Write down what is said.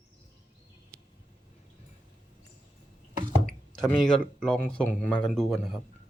ถ้ามีก็ลองส่งมากันดูก่อนนะครับ